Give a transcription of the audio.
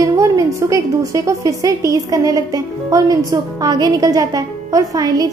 जिनवू और मिनसुक एक दूसरे को फिर से टीज करने लगते हैं और मिनसुक आगे निकल जाता है और फाइनली।